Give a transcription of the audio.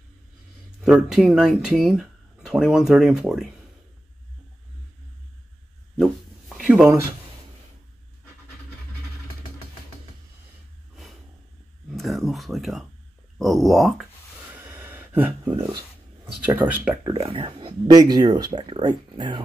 13, 19, 21, 30, and 40. Nope. Q bonus. That looks like a lock. Who knows? Let's check our Spectre down here. Big zero Spectre right now.